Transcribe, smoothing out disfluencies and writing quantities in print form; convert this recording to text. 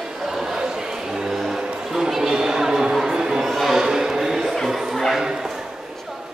В цьому поєдинку одержав 2-1 спортсмен.